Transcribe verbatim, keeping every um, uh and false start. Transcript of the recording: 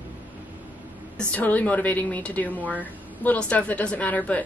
This is totally motivating me to do more little stuff that doesn't matter, but